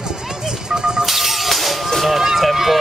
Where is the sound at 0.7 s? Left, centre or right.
Centre.